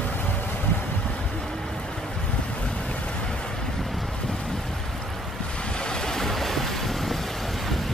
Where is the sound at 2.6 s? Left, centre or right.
Left.